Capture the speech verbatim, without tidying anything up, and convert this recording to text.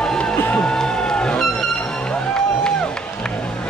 Oh, yeah.